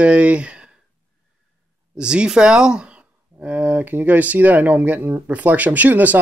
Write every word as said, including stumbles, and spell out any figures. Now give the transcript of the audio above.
A Zefal. Uh, can you guys see that? I know I'm getting reflection. I'm shooting this on.